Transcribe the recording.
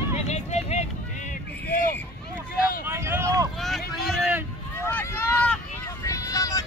Red head, red head. Yeah, good girl. Good girl.